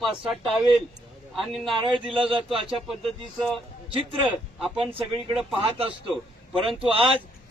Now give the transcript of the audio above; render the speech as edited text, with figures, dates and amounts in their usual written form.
5-6 towel आणि नारळ दिला जातो, अशा पद्धतीचं चित्र आपण सगळीकडे पाहत असतो. परंतु आज